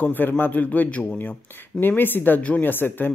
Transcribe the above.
Confermato il 2 giugno. Nei mesi da giugno a settembre.